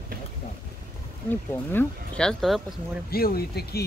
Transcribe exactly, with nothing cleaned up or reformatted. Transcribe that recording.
Не помню. Сейчас давай посмотрим. Белые такие.